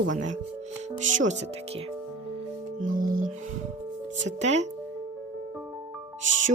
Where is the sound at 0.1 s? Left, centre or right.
Right.